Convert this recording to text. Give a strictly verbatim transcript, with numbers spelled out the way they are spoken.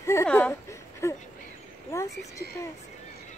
No. Lasses chipes.